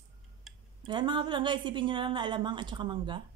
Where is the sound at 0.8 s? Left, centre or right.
Centre.